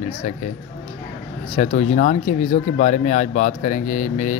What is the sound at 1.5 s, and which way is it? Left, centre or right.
Speech, left.